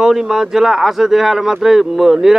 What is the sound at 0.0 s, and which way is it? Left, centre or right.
Speech, centre.